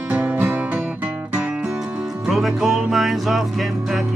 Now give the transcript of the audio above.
Through the coal mines of Kentucky.